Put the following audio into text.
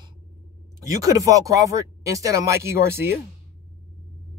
You could have fought Crawford instead of Mikey Garcia.